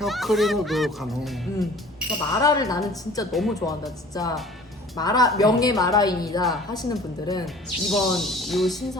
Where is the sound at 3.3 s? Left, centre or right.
Centre.